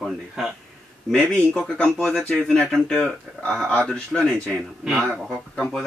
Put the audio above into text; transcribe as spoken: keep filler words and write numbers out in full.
అనుకోండి, మేబీ ఇంకొక కంపోజర్ చేసిన అటెంప్ట్ ఆ దృష్టిలో నేను చేయను. నా ఒక్కొక్క కంపోజర్.